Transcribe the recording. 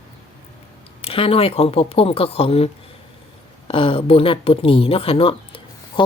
ฮานอยของพ่อพรหมกับของ โบนัสปลดหนี้เนาะค่ะเนาะ